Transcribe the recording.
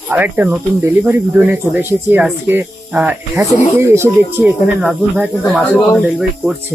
আর একটা নতুন delivery video নিয়ে চলে এসেছি আজকে। হ্যাচারিতেই এসে দেখছি এখানে নাজমুল ভাই কিন্তু মাছের পোনা ডেলিভারি করছে।